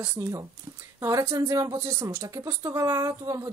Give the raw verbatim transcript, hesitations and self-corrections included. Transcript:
Úžasnýho. No, recenzi mám pocit, že jsem už taky postovala, tu vám hodím.